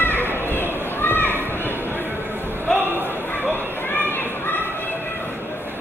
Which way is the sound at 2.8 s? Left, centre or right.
Right.